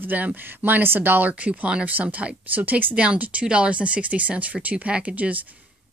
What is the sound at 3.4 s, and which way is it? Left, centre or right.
Speech, right.